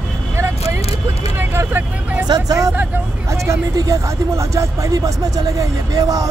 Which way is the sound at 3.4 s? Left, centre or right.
Right.